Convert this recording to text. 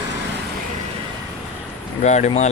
गाडी.